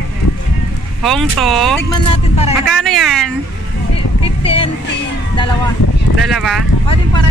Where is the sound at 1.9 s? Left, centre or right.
Centre.